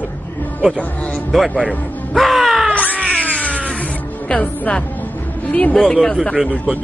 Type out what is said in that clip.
Вот так. Давай парю. Коза. Линда, ты коза. Молодец, Леночка.